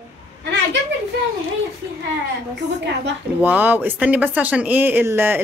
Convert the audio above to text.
أنا عجبني اللي فيها اللي هي فيها كوكع بحر. Wow، استني بس عشان إيه.